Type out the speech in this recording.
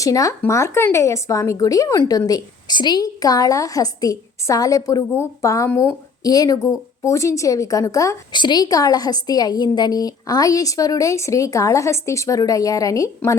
మార్కండేయ స్వామి గుడి ఉంటుంది. శ్రీకాళహస్తి సాలెపురుగు, పాము, ఏనుగు పూజించేవి కనుక శ్రీకాళహస్తి అయ్యిందని, ఆ ఈశ్వరుడే శ్రీకాళహస్తీశ్వరుడయ్యారని మన.